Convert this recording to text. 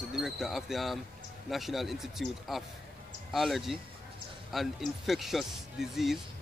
The director of the National Institute of Allergy and Infectious Disease.